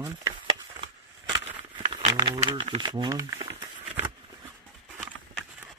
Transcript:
One. Order, just one.